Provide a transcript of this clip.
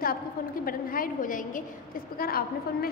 तो आपके फ़ोन के बटन हाइड हो जाएंगे। तो इस प्रकार आप अपने फ़ोन में।